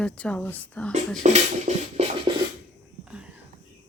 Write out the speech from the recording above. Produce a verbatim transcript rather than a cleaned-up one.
হচ্ছে অবস্থা আকাশে।